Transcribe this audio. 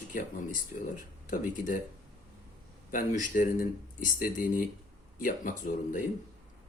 Yapmamı istiyorlar. Tabii ki de ben müşterinin istediğini yapmak zorundayım.